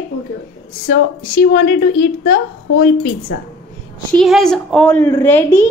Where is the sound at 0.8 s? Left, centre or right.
Left.